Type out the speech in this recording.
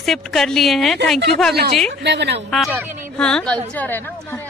Accept कर लिए हैं। Thank you भाभी जी। मैं बनाऊँ। हाँ। कल्चर है ना हमारे।